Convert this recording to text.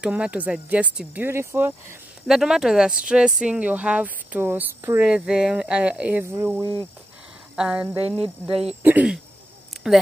Tomatoes are just beautiful. The tomatoes are stressing. You have to spray them every week, and they